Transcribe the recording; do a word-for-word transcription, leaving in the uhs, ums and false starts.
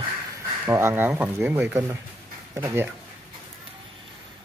Nó áng áng khoảng dưới mười cân thôi, rất là nhẹ.